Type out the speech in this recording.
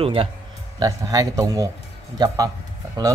Luôn nha. Đây là hai cái tụ nguồn Japan rất lớn.